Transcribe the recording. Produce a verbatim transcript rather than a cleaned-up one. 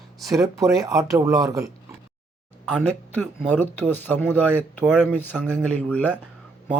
சிறப்புரை ஆற்ற உள்ளார்கள். அனைத்து மருத்துவ சமுதாய தோழமைச் சங்கங்களில் உள்ள.